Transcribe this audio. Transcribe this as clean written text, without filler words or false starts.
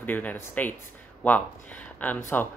The United States. Wow. So.